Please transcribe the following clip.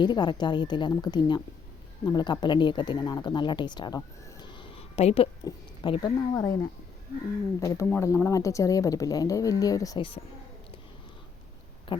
പേര് കറക്റ്റ് അറിയത്തില്ല. നമുക്ക് തിന്നാം. നമ്മൾ കപ്പലണ്ടിയൊക്കെ തിന്നുന്ന കണക്ക് നല്ല ടേസ്റ്റാണ് കേട്ടോ. പരിപ്പെന്നാണ് പറയുന്നത്. പരിപ്പ് മോഡൽ, നമ്മുടെ മറ്റേ ചെറിയ പരിപ്പില്ലേ, അതിന്റെ വലിയൊരു സൈസ്.